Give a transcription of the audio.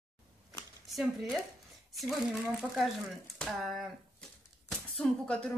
Всем привет! Сегодня мы вам покажем сумку, которую